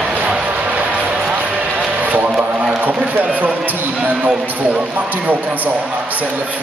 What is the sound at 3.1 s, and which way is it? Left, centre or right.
A man's voice, right.